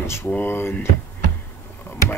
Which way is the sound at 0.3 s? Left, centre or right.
Left.